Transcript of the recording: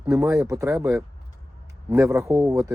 Немає потреби не враховувати.